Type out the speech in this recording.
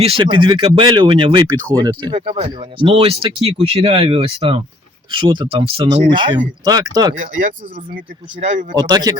Більше під викабелювання ви підходите. Які викабелювання? Ну ось такі кучеряві, ось там. Що ти там все научуємо? Так. Як це зрозуміти, кучеряві Отак як.